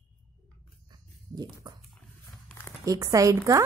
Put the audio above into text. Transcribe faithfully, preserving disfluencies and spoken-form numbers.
ये देखो, एक साइड का।